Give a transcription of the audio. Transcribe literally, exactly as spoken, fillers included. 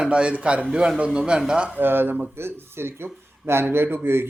വേണ്ട, ഇത് കറണ്ട് വേണ്ട, ഒന്നും വേണ്ട. നമുക്ക് ശരിക്കും മാനുവലായിട്ട് ഉപയോഗിക്കാം.